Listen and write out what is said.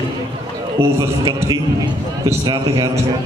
Over Katrien Verstraeten gaat.